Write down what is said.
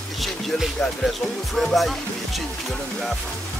Echenjielu nga address, ọ kwụfu ebe anyị bi, echenjielu nga afọ.